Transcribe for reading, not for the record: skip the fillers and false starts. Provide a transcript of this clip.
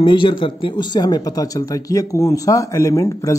Major करते हैं, उससे हमें पता चलता है कि ये कौन सा एलिमेंट।